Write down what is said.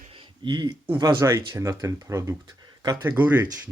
I uważajcie na ten produkt. Kategorycznie.